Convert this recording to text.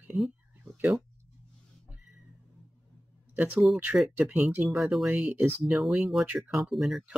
Okay, there we go. That's a little trick to painting, by the way, is knowing what your complementary